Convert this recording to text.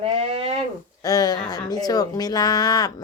แรง เออ ให้มีโชคมีลาภ